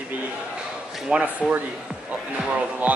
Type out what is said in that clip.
Be 1 of 40 in the world.